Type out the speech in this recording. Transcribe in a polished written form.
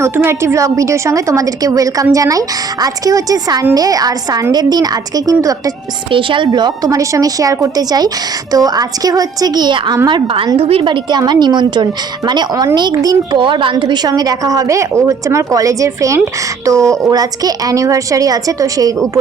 নতুন একটি ব্লগ ভিডিওর সঙ্গে তোমাদেরকে welcome জানাই। আজকে হচ্ছে সানডে, আর সানডের দিন আজকে কিন্তু একটা স্পেশাল ব্লগ তোমাদের সঙ্গে শেয়ার করতে চাই। তো আজকে হচ্ছে গিয়ে আমার বান্ধবীর বাড়িতে আমার নিমন্ত্রণ, মানে অনেক দিন পর বান্ধবীর সঙ্গে দেখা হবে। ও হচ্ছে আমার কলেজের ফ্রেন্ড, তো ওর আজকে অ্যানিভার্সারি আছে, তো সেই।